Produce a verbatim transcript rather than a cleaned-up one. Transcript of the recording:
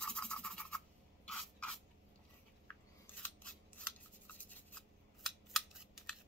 (no speech)